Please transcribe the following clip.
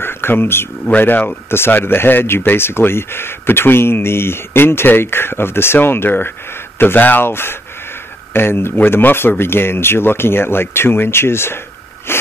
Comes right out the side of the head. You basically, between the intake of the cylinder, the valve, and where the muffler begins, you're looking at like 2 inches.